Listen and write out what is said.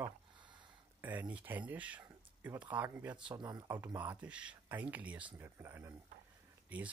Nicht händisch übertragen wird, sondern automatisch eingelesen wird mit einem Lese.